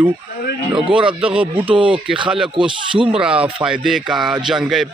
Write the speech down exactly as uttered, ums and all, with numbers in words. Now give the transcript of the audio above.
نو ګوره دغه بوټو کې خلک اوس څومره فایدې کا جنګي.